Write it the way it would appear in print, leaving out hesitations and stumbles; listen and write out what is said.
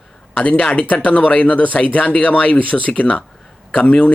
അതിന്റെ അടിത്തട്ടെന്ന് പറയുന്നത് സൈദ്ധാന്തികമായി വിശ്വസിക്കുന്ന കമ്മ്യൂണിസ്റ്റ്.